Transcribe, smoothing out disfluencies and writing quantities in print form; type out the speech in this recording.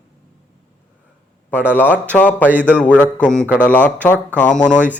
படலாற்றா பைதல் உழக்கும் கடலாற்றாக் காமநோய்.